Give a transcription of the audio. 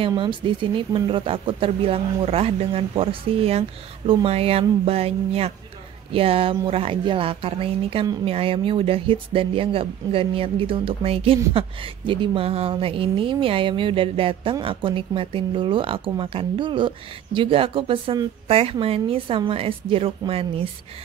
Ya Mams, di sini menurut aku terbilang murah dengan porsi yang lumayan banyak. Ya murah aja lah, karena ini kan mie ayamnya udah hits dan dia nggak niat gitu untuk naikin jadi mahal. Nah ini mie ayamnya udah datang, aku nikmatin dulu, aku makan dulu. Juga aku pesen teh manis sama es jeruk manis.